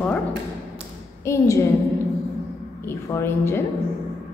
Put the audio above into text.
For engine. E for engine.